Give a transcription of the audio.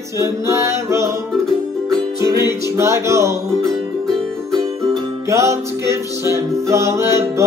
And narrow to reach my goal. God gives and from above.